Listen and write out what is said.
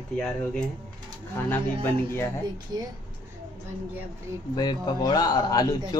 तैयार हो गए हैं, खाना भी बन गया है। देखिए बन गया ब्रेड पकौड़ा और आलू।